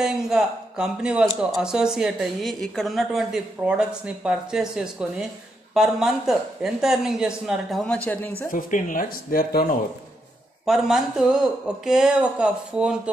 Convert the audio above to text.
టైంగా company వాళ్ళతో associate అయ్యి ఇక్కడ ఉన్నటువంటి ప్రోడక్ట్స్ని పర్చేస్ చేసుకొని పర్ మంత్ ఎంత ఎర్నింగ్ చేస్తున్నారంటే, how much earnings? 15 lakhs their turnover. Per month ఒకే ఒక ఫోన్తో.